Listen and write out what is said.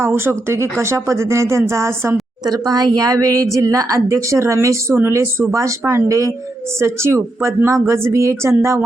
पाहू शकतो की कशा पद्धतीने त्यांचा हा संप. तर पहा, यावेळी जिल्हा अध्यक्ष रमेश सोनुले, सुभाष पांडे, सचिव पद्मा गजभिये, चंदा.